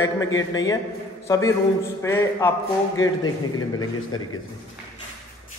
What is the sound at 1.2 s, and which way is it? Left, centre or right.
A man's voice, centre.